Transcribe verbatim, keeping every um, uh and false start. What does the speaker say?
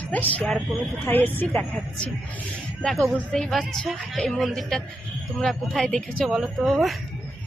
Share করবো। কোথায় এসেছি দেখাচ্ছি। দেখো, বুঝতেই পারছো এই মন্দিরটা তোমরা কোথায় দেখেছো বলো তো?